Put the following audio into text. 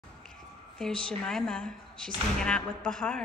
There's Jemima. She's hanging out with Bahar.